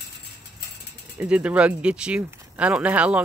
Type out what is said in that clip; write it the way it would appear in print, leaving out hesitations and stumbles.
Did the rug get you? I don't know how long.